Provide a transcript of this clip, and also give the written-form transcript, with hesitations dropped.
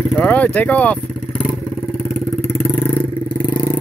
All right, take off.